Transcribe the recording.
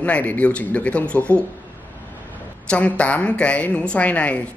Này để điều chỉnh được cái thông số phụ. Trong 8 cái núm xoay này.